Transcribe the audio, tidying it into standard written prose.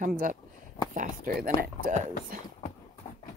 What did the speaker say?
Comes up faster than it does.